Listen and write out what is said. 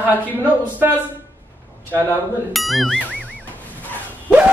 ሐኪም ነው ኡስታዝ ጫላወል።